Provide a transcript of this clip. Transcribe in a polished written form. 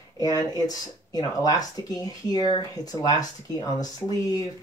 And it's, you know, elasticy here, it's elasticy on the sleeve.